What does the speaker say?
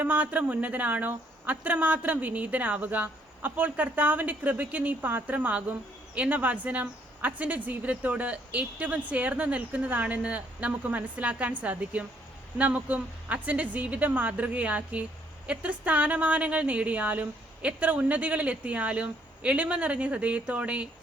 എത്രമാത്രം ഉന്നതനാണോ അത്രമാത്രം വിനീതനാവുക, അപ്പോൾ കർത്താവിന്റെ കൃപയ്ക്ക് നീ പാത്രമാകും എന്ന വചനം അച്ഛന്റെ ജീവിതത്തോട് ഏറ്റവും ചേർന്ന് നിൽക്കുന്നതാണെന്ന് നമുക്ക് മനസ്സിലാക്കാൻ സാധിക്കും. നമുക്കും അച്ഛന്റെ ജീവിതം മാതൃകയാക്കി എത്ര സ്ഥാനമാനങ്ങൾ നേടിയാലും എത്ര ഉന്നതികളിലെത്തിയാലും എളിമ നിറഞ്ഞ ഹൃദയത്തോടെ.